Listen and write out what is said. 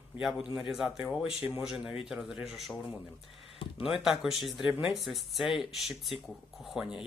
Я буду нарізати овочі, може, навіть розріжу шаурму ним. Ну і також із дрібниць ось цей щипці кухонні.